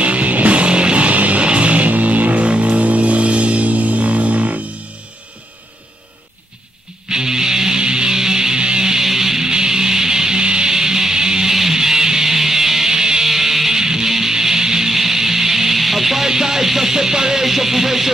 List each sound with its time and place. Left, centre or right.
0.0 s music: right
7.1 s music: centre